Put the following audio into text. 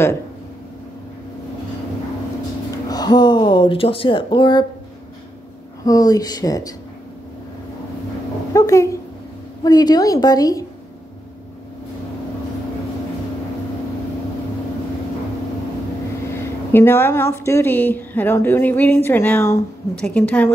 Oh, did y'all see that orb? Holy shit. Okay. What are you doing, buddy? You know, I'm off duty. I don't do any readings right now. I'm taking time.